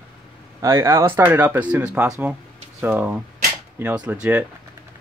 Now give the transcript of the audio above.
I'll start it up as soon as possible, so you know it's legit.